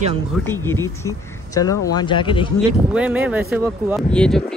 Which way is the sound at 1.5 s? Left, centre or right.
Centre.